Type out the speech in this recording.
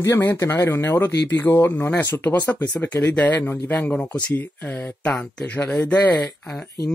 Ovviamente magari un neurotipico non è sottoposto a questo perché le idee non gli vengono così tante, cioè le idee in